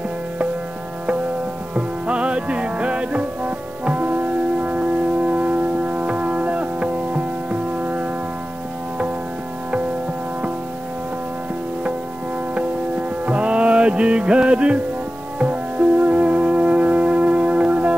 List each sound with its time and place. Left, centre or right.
1.8 s music: centre
13.2 s music: centre